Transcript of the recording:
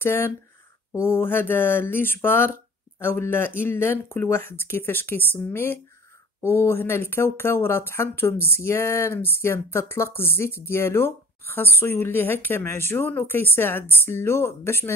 وهذا ليجبار أو لا إلان، كل واحد كيفاش كيسميه. وهنا الكاوكاو راه طحنته مزيان مزيان تطلق الزيت ديالو، خاصو يولي هكا معجون وكيساعد سلو باش ما.